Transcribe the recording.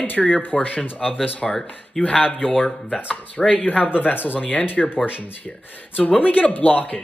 Anterior portions of this heart, you have your vessels, right? You have the vessels on the anterior portions here. So when we get a blockage,